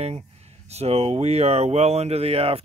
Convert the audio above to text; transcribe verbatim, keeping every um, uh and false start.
So we are well into the afternoon.